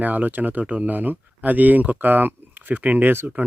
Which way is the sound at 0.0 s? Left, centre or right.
Right.